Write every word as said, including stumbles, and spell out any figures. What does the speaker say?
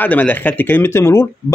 بعد ما دخلت كلمة المرور.